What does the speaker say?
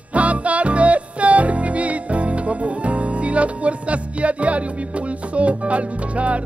Atardecer mi vida sin tu amor, sin las fuerzas que a diario me impulsó a luchar.